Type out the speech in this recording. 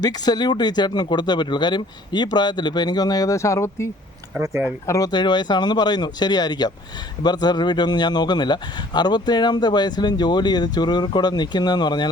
Big salute ഈ ചേട്ടന് കൊടുത്തേ പറ്റുള്ളൂ. കാര്യം ഈ പ്രായത്തിൽ ഇപ്പോൾ എനിക്ക് വന്ന ഏകദേശം 67 വയസ്സാണെന്ന് പറയുന്നു, ശരിയായിരിക്കാം. ബർത്ത് സർട്ടിഫിക്കറ്റ് ഒന്നും ഞാൻ നോക്കുന്നില്ല. 67-ാമത്തെ വയസ്സിലും ജോലി ചെയ്ത് ചുറുചുറുക്കോടെ നിൽക്കുന്നതെന്ന് പറഞ്ഞാൽ.